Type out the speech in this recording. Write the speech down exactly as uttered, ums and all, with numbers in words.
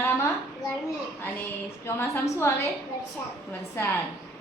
ઉનાળામાં? ગરમી. અને ચોમાસામાં શું આવે? વરસાદ. વરસાદ.